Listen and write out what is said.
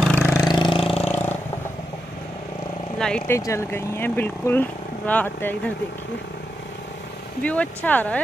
लाइटें जल गई हैं, बिल्कुल रात है। इधर देखिए व्यू अच्छा आ रहा है।